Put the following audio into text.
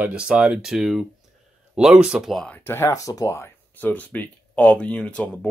I decided to low supply, to half supply, so to speak, all the units on the board.